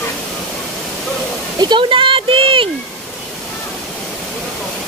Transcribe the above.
Ikaw na, Ading!